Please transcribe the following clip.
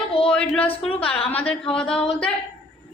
ও weight loss করুক। আর আমাদের খাওয়া দাওয়া বলতে